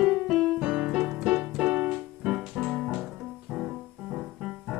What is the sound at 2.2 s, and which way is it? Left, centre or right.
Music, centre.